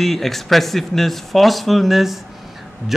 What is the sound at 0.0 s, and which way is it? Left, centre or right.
A man's voice, centre.